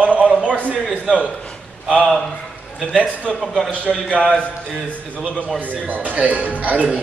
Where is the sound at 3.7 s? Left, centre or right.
Right.